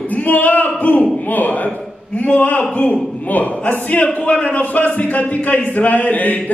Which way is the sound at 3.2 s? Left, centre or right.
Left.